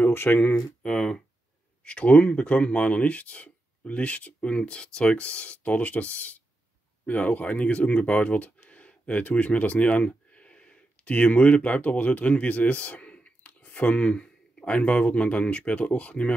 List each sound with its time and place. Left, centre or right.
0.0 s speech: left
0.6 s speech: centre